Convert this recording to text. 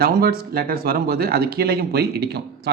Downwards letters வரும்போது அது கீழேயும் போய் இடிக்கும். ஸோ.